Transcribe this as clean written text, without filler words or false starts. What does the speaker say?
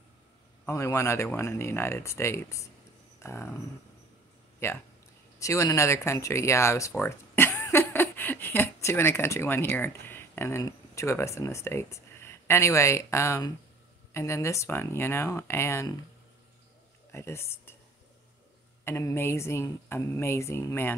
Only one other one in the United States. Yeah. Two in another country. Yeah, I was fourth. Yeah, two in a country, one here, and then two of us in the States. Anyway, and then this one, you know, and I just, an amazing, amazing man.